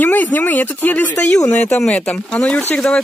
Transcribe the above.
Сними, сними, я тут еле стою на этом. А ну, Юрчик, давай.